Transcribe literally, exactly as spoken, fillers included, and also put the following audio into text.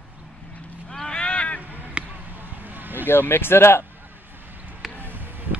There you go, mix it up.